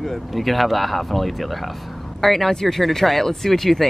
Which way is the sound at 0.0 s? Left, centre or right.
Centre.